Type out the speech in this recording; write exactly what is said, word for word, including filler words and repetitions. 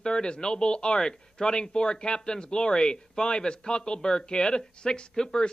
Third is Noble Ark. Trotting four, Captain's Glory. Five is Cockleburr Kid. Six, Cooper.